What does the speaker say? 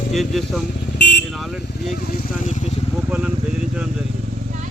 Case చేస్తాం, నేను already సీఐకి చేసినా అని చెప్పేసి గోపాల్ నన్ను బెదిరించడం జరిగింది.